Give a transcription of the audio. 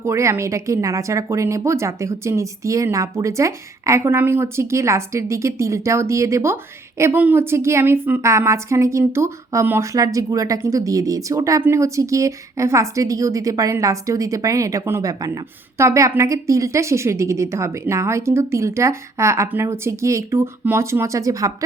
করে আমি এটাকে নাড়াচাড়া করে নেব যাতে হচ্ছে নিচ দিয়ে না পুড়ে যায়। এখন আমি হচ্ছে গিয়ে লাস্টের দিকে তিলটাও দিয়ে দেব এবং হচ্ছে গিয়ে আমি মাঝখানে কিন্তু মশলার যে গুঁড়াটা কিন্তু দিয়ে দিয়েছি, ওটা আপনি হচ্ছে গিয়ে ফার্স্টের দিকেও দিতে পারেন, লাস্টেও দিতে পারেন, এটা কোনো ব্যাপার না। তবে আপনাকে তিলটা শেষের দিকে দিতে হবে, না হয় কিন্তু তিলটা আপনার হচ্ছে গিয়ে একটু মচমচা যে ভাবটা।